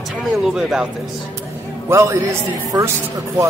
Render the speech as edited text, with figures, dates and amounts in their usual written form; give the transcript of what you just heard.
Tell me a little bit about this. Well, it is the first